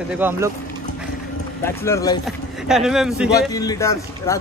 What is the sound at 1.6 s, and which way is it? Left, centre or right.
Speech, centre.